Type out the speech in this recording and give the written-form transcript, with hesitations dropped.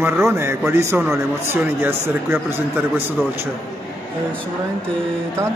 Marrone, quali sono le emozioni di essere qui a presentare questo dolce? Sicuramente tante.